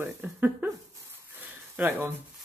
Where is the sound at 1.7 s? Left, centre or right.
Right.